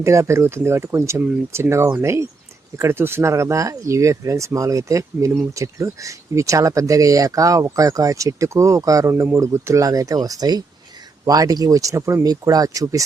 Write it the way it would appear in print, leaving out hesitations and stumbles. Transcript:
గా పెరుగుతుంది కాబట్టి కొంచెం చిన్నగా ఉన్నాయి. ఇక్కడ చూస్తున్నారు కదా, ఇవే ఫ్రెండ్స్ మామూలుగా అయితే మినుము చెట్లు. ఇవి చాలా పెద్దగా అయ్యాక ఒక్కొక్క చెట్టుకు ఒక 2-3 గుత్తుల్లాగా అయితే వస్తాయి. వాటికి వచ్చినప్పుడు మీకు కూడా చూపిస్తాను.